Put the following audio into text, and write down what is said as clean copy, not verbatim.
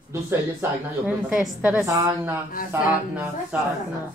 Då säger Sagna, jag pratar. Inte stress. Sagna, Sagna, Sagna.